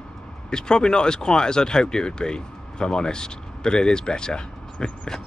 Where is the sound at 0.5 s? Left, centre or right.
Left.